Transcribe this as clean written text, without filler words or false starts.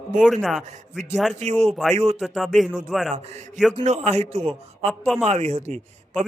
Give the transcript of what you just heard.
બોર્ડના વિદ્યાર્થીઓ, ભાઈઓ તથા બહેનો દ્વારા યજ્ઞ આહુતિઓ આપવામાં આવી હતી.